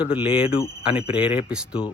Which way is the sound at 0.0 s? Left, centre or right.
Centre.